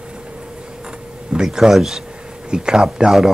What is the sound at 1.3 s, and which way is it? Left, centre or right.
Speech, centre.